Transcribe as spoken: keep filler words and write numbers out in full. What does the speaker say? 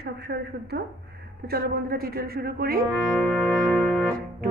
সব স্বরে শুদ্ধ। তো চলো বন্ধুরা, টিউটোরিয়াল শুরু করি।